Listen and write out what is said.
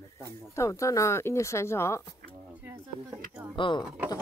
Tao cho nó ít như sai rõ. Ờ.